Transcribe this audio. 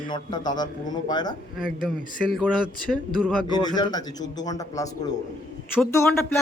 নটটা দাদার পুরনো পায়রা। একদমই সেল করা হচ্ছে দুর্ভাগ্যবশত। রেজাল্ট আছে 14 ঘন্টা প্লাস করে ওরা। 14 ঘন্টা প্লাস।